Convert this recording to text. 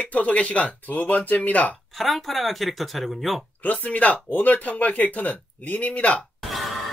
캐릭터 소개 시간 두 번째입니다. 파랑파랑한 캐릭터 차례군요. 그렇습니다. 오늘 탐구할 캐릭터는 린입니다.